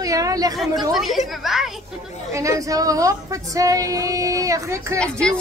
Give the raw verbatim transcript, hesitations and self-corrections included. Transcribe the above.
Ja, leg hem erop. Komt er niet eens meer bij. En dan zo hoppatee, rukken, duwen.